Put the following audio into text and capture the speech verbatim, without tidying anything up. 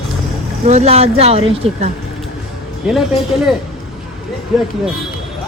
रोज लावत जा ऑरेंज टिका. केले पे केले, किया किया.